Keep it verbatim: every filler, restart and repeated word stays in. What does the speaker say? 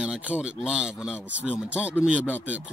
And I caught it live when I was filming. Talk to me about that play.